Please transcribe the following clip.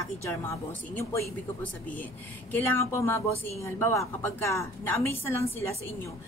Lucky jar, mga bossing. Yun po ibig ko po sabihin. Kailangan po, mga bossing, halimbawa kapag ka na-amaze na lang sila sa inyo,